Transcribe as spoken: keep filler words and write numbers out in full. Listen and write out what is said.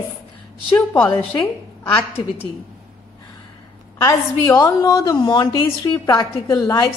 Shoe polishing activity. As we all know, the Montessori practical life